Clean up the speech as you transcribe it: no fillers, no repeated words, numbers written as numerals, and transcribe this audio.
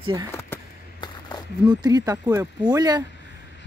Внутри такое поле.